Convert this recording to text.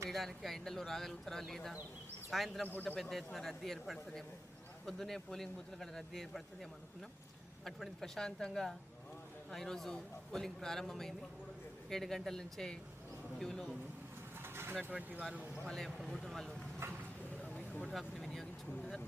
వేయడానికి ఆ ఎండలో రాగలుగుతారా లేదా, సాయంత్రం పూట పెద్ద ఎత్తున రద్దీ ఏర్పడుతుందేమో, పొద్దునే పోలింగ్ బూత్ల కాడ రద్దీ ఏర్పడుతుందేమో అనుకున్నాం. అటువంటి ప్రశాంతంగా ఈరోజు పోలింగ్ ప్రారంభమైంది. 7 గంటల నుంచే క్యూలో ఉన్నటువంటి వారు వాళ్ళ యొక్క ఓటు వాళ్ళు ఓటు హక్కుని వినియోగించుకుంటున్నారు.